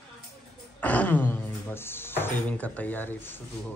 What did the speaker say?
बस सेविंग का तैयारी शुरू हो।